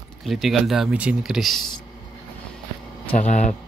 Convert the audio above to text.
Critical damage increase. Tsaka